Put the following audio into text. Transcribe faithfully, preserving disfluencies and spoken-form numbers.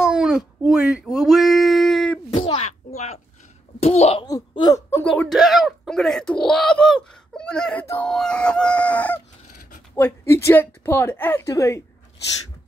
We, we, we, blah, blah, blah. I'm going down. I'm gonna hit the lava. I'm gonna hit the lava. Wait, eject pod, activate.